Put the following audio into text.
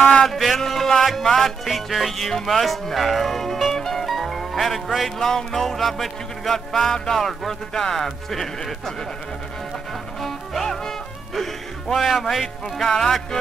I didn't like my teacher, you must know. Had a great long nose, I bet you could have got $5 worth of dimes in it. One of them hateful kind, I could.